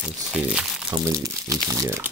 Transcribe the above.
Let's see how many we can get.